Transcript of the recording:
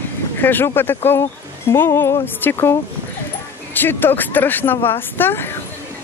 Хожу по такому мостику. Чуток страшновато.